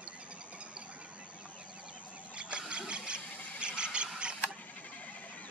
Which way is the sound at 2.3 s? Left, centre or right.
Right.